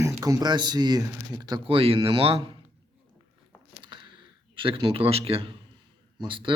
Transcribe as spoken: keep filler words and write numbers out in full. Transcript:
Компресії як такої нема. Пшикнув трошки мастила.